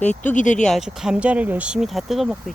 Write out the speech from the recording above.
메뚜기들이 아주 감자를 열심히 다 뜯어먹고 있.